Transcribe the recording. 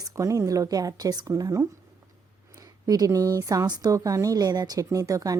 చేసుకొని ఇందులోకి యాడ్ చేసుకున్నాను. వీటిని సాస్తో కానీ లేదా చట్నీతో కానీ.